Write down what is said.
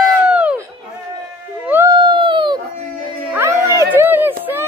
Woo! I want to do the same.